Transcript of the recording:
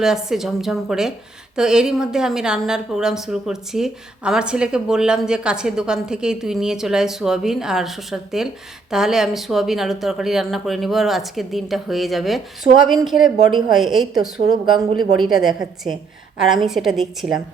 আসছে ঝমঝম করে। তো এরই মধ্যে আমি রান্নার প্রোগ্রাম শুরু করছি। আমার ছেলেকে বললাম যে কাছের দোকান থেকেই তুই নিয়ে চলে আয় সোয়াবিন আর সরষের তেল, তাহলে আমি সোয়াবিন আলুর তরকারি রান্না করে নেবো আর আজকের দিনটা হয়ে যাবে। সোয়াবিন খেলে বডি হয়, এই তো সৌরভ গাঙ্গুলি বডিটা দেখাচ্ছে আর আমি সেটা দেখছিলাম।